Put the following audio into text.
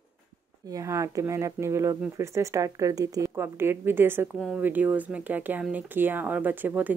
यहाँ आके मैंने अपनी व्लॉगिंग फिर से स्टार्ट कर दी थी, आपको अपडेट भी दे सकूँ वीडियोस में क्या क्या हमने किया। और बच्चे बहुत।